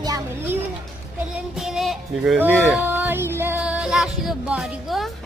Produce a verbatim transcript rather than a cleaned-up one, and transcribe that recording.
Abbiamo il liquido per lentine o l'acido borico.